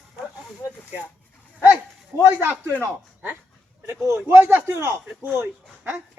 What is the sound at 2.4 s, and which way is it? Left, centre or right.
Speech, right.